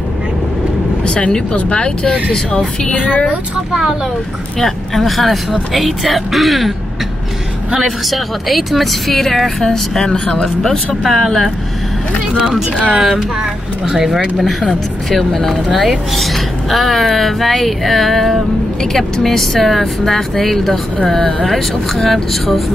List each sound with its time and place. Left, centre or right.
1.0 s speech: left
4.6 s speech: centre
7.8 s speech: centre
10.1 s speech: left
10.4 s speech: centre
12.4 s speech: centre
14.6 s speech: centre